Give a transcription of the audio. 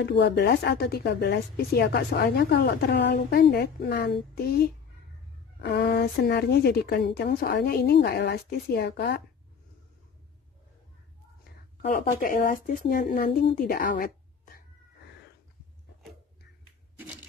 12 atau 13 piece ya kak, soalnya kalau terlalu pendek nanti senarnya jadi kenceng, soalnya ini nggak elastis ya kak. Kalau pakai elastisnya nanti tidak awet.